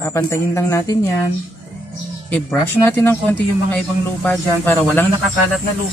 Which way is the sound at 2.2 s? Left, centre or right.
Centre.